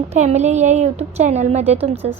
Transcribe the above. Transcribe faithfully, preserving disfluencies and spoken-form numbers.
Family या YouTube चॅनलमध्ये तुमचं.